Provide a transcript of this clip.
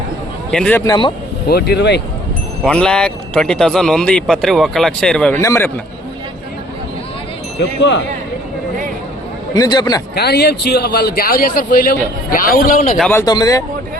ఎంత చెప్పినాము? 1.20. 1,20,000 ఉంది. 20, 1,20,000. నెంబర్ చెప్పిన? చెప్పు. నువ్వు చెప్పిన. కానీ ఏం వాళ్ళు దేవ చేస్తారు, పోయలేవు. యా ఊర్లో ఉన్నది? 99.